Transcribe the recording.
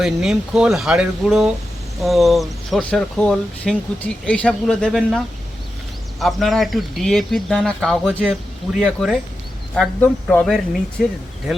ওই নিমখোল, হাড়ের গুঁড়ো, ও সর্ষের খোল, শিংকুচি এইসবগুলো দেবেন না। আপনারা একটু ডিএপির দানা কাগজে পুড়িয়ে করে একদম টবের নিচে ঢেলে।